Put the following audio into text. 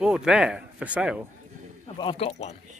Board there for sale. No, but I've got one.